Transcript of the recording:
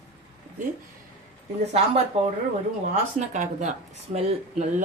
இது இந்த சாம்பார் பவுடர் வெறும் வாசனைக்காக தான், ஸ்மெல் நல்லா.